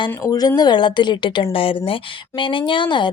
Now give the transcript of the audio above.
ഞാൻ ഉഴുന്ന് വെള്ളത്തിലിട്ടിട്ടുണ്ടായിരുന്നേ. മെനഞ്ഞാന്നായിരുന്നു.